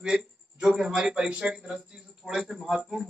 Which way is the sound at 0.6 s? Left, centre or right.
Centre.